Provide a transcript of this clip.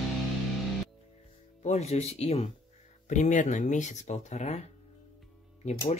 Пользуюсь им примерно месяц-полтора, не больше.